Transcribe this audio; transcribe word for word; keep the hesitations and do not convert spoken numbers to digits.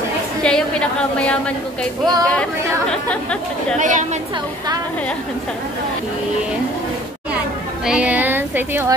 Siya yung pinakamayaman kong kaibigan. Wow, mayaman. Mayaman sa utang. Ayan. Ayan. So, ito yung